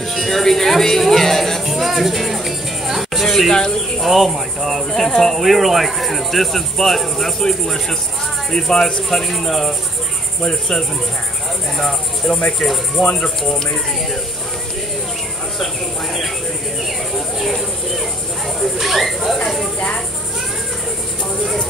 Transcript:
Derby, derby, yeah. Very garlicky. Oh my God, we can't talk. We were like in a distance, but it was absolutely delicious. Levi's cutting what it says in half, and it'll make a wonderful, amazing dip.